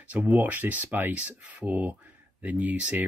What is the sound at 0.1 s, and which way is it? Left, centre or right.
Speech, centre.